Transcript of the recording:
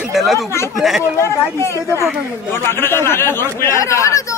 त्याला दुखत नाही. काय दिसते ते बघ.